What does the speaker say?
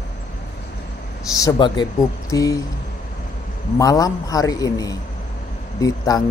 Sebagai bukti, malam hari ini di tanggal